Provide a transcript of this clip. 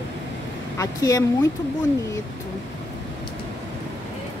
Aqui é muito bonito.